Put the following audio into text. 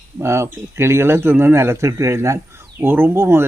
കിളികൾ തിന്ന് നിലത്തിട്ട് കഴിഞ്ഞാൽ ഉറുമ്പ് മുതൽ.